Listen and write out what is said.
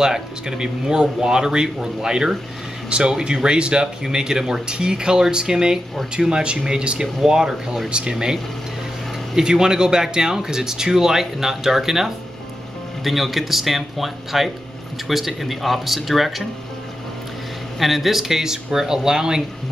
Is going to be more watery or lighter. So if you raised up, you may get a more tea-colored skimmate, or too much, you may just get water-colored skimmate. If you want to go back down because it's too light and not dark enough, then you'll get the standpoint pipe and twist it in the opposite direction. And in this case, we're allowing